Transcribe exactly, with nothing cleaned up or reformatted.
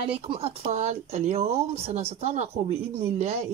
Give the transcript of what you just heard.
عليكم أطفال. اليوم سنتطرق بإذن الله.